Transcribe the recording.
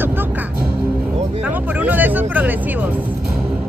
Toca. Vamos por uno de esos progresivos.